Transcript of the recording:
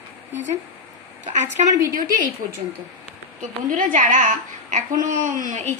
ঠিক আছে? তো আজকে আমার ভিডিওটি এই পর্যন্ত। তো বন্ধুরা, যারা এখনও এই